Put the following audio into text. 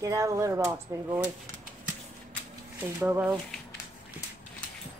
Get out of the litter box, big boy. Big Bobo.